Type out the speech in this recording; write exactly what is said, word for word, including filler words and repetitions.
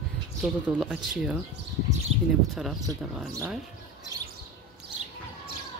Dolu dolu açıyor. Yine bu tarafta da varlar.